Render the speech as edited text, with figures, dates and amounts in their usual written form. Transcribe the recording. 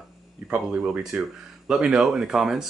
You probably will be too. Let me know in the comments.